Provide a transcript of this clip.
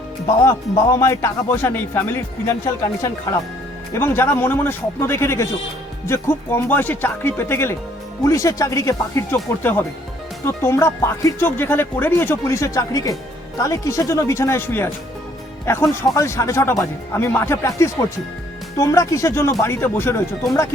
বাবা বাবা মায়ের টাকা পয়সা নেই, ফ্যামিলির ফিনান্সিয়াল কন্ডিশন খারাপ, এবং যারা মনে মনে স্বপ্ন দেখে রেখেছো যে খুব কম বয়সে চাকরি পেতে গেলে পুলিশের চাকরিকে পাখির চোখ করতে হবে, তো তোমরা পাখির চোখ যেখানে করে নিয়েছো পুলিশের চাকরিকে, তাহলে কিসের জন্য বিছানায় শুয়ে আছো? এখন সকাল 6:30 বাজে, আমি মাঠে প্র্যাকটিস করছি, তোমরা কিসের জন্য বাড়িতে বসে রয়েছো? তোমরা?